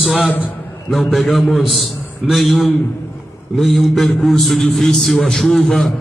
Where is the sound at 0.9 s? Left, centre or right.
Centre.